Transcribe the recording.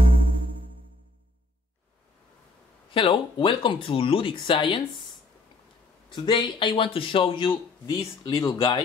Hello, welcome to Ludic Science. Today I want to show you this little guy.